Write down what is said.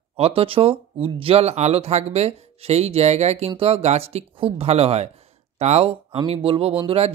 অথচ উজ্জ্বল আলো থাকবে সেই জায়গায় কিন্তু গাছটি খুব ভালো হয়। তাও আমি বলবো বন্ধুরা,